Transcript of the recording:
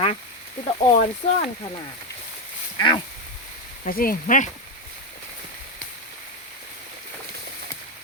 เป็นตาอ่อนซ้อนขนาด เอา มาสิมา